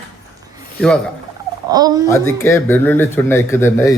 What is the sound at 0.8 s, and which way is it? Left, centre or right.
Speech, centre.